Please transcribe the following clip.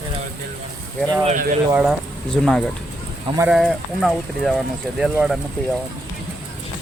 વેરાવળ, દેલવાડા, જુનાગઢ. અમારે ઉના ઉતરી જવાનું છે, દેલવાડા નથી જવાનું.